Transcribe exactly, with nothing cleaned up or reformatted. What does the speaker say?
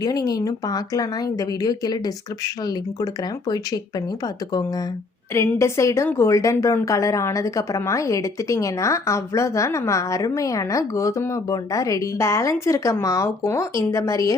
நீங்கள் இன்னும் பார்க்கலனா இந்த வீடியோ கீழே டிஸ்கிரிப்ஷனில் லிங்க் கொடுக்குறேன், போய் செக் பண்ணி பார்த்துக்கோங்க. ரெண்டு சைடும் golden brown colour ஆனதுக்கப்புறமா எடுத்துட்டிங்கன்னா அவ்வளோதான், நம்ம அருமையான கோதுமை போண்டா ரெடி. பேலன்ஸ் இருக்க மாவுக்கும் இந்த மாதிரியே.